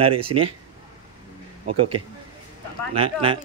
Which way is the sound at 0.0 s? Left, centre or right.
Centre.